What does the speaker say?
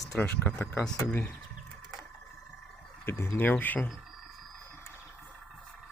Стрижка така собі. Підгнивша.